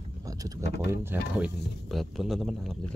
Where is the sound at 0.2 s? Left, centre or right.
Centre.